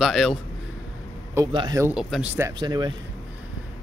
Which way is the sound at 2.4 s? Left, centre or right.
Centre.